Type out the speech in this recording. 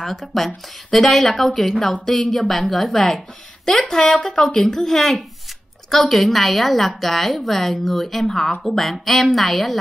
Các bạn. Thì đây là câu chuyện đầu tiên do bạn gửi về. Tiếp theo cái câu chuyện thứ hai. Câu chuyện này là kể về người em họ của bạn. Em này là.